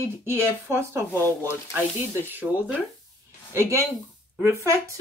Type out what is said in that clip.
Here, first of all, was I did the shoulder. Again, refer to.